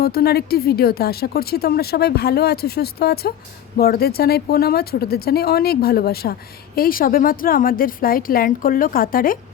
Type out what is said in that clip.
নতুন আরেকটি ভিডিওতে। আশা করছি তোমরা সবাই ভালো আছো, সুস্থ আছো। বড়দের জানাই প্রণাম আর ছোটদের জানাই অনেক ভালোবাসা। এই সবেমাত্র আমাদের ফ্লাইট ল্যান্ড করলো কাতারে।